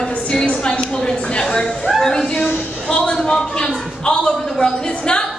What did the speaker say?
The SeriousFun Children's Network, where we do hole-in-the-wall camps all over the world. And it's not